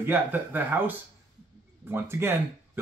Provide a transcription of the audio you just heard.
Yeah, the house, once again,